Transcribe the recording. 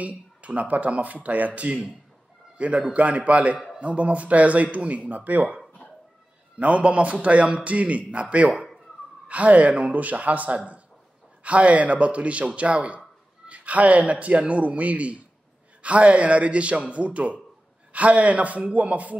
Tunapata mafuta ya tini. Ukienda dukani pale, naomba mafuta ya zaituni, unapewa. Naomba mafuta ya mtini, napewa. Haya yanaondosha hasadi, haya yanabatilisha uchawi, haya yanatia nuru mwili, haya yanarejesha mvuto, haya yanafungua mafundo.